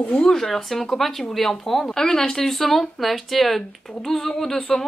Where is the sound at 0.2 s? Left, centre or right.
Centre.